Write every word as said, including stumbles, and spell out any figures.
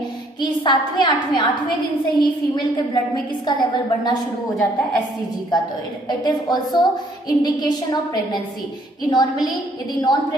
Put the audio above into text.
कि सातवें आठवें आठवें दिन से ही फीमेल के ब्लड में किसका लेवल बढ़ना शुरू हो जाता है, H C जी का। तो it is also indication of pregnancy कि नॉर्मली यदि नॉन।